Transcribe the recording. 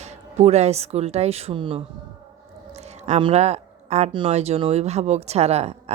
পুরা স্কুলটাই শূন্য। আমরা 8-9 জন অভিভাবক ছাড়া।